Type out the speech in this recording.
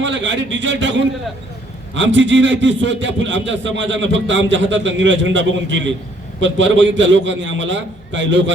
आम्हाला गाडी डिझेल टाकून दिलं. आमची जी नाही ती सोय त्या आमच्या समाजानं फक्त आमच्या हातातला निळा झेंडा बघून केली. पण परभणीतल्या लोकांनी आम्हाला काही लोकांनी.